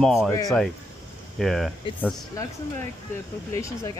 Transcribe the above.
Small. It's like, yeah. It's Luxembourg, the population is like